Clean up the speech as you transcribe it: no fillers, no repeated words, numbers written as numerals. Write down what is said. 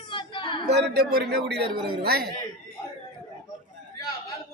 பொறுமையா குடிக்கிறாரு.